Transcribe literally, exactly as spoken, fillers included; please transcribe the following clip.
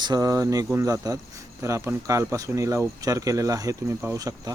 निघून जातात. तर आपण कालपासून हिला उपचार केलेला आहे, तुम्ही पाहू शकता.